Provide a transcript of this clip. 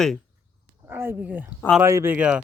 2.5 বিঘা। 2.5 বিঘা।